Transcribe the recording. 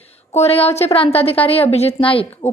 कोरेगावचे प्रांताधिकारी अभिजित नाईक.